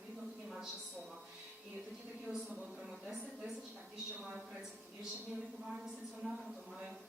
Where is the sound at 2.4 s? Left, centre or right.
Centre.